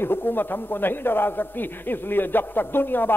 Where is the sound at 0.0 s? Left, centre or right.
Left.